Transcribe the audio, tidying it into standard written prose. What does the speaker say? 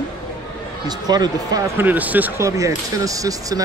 He's part of the 500 assist club. He had 10 assists tonight.